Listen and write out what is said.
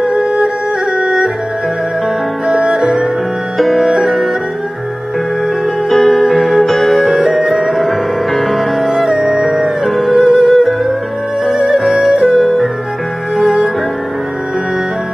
(no speech)